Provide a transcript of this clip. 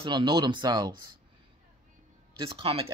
Don't know themselves. This karmic